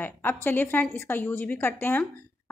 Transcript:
अब चलिए फ्रेंड इसका यूज भी करते हैं हम।